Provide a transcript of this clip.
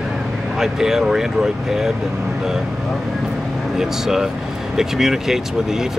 iPad or Android pad, and it communicates with the